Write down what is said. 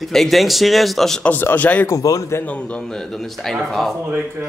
Ik denk serieus dat als jij hier komt wonen, Dan, dan is het einde verhaal. Volgende week.